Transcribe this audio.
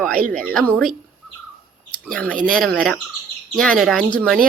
വായിൽ വെള്ളമൂറി. ഞാൻ വൈകുന്നേരം വരാം. ഞാനൊരു 5 മണി.